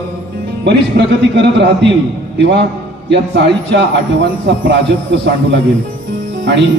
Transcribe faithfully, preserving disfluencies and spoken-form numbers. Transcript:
बरीच प्रगती करत राहतील, तेव्हा या चाळीच्या आठवांचा प्राजक्त सांडू लागेल आणि.